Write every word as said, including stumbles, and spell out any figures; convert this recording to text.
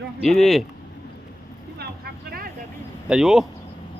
ดีดี ที่เราขับก็ได้แบบนี้ แต่อยู่